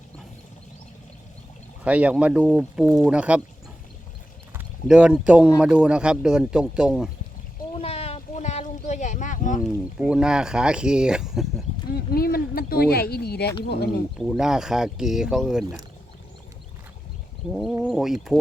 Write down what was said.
ใครอยากมาดูปูนะครับ เดินตรงมาดูนะครับ เดินตรง ปูนา ปูนาลุงตัวใหญ่มากเนาะ ๆ ปูนาขาเค นี่มันตัวใหญ่อีหลีเด้ออีพวกอันนี้ ปูนาคาเกเขาเอิ้นนะ โอ้ อีโพ